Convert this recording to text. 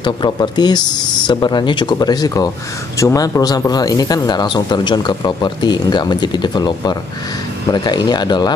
Properti sebenarnya cukup beresiko. Cuman perusahaan-perusahaan ini kan nggak langsung terjun ke properti, nggak menjadi developer. Mereka ini adalah